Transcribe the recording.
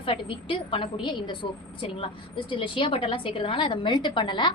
Fat விட்டு பண்ணக்கூடிய இந்த சோப், சரிங்களா? ஜஸ்ட் இதில் ஷியா பட்டர்லாம் சேர்க்கறதுனால அதை மெல்ட் பண்ணலை.